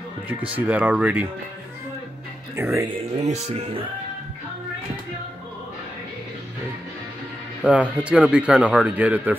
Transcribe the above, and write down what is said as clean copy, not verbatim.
But you can see that already. Let me see here. It's going to be kind of hard to get it there.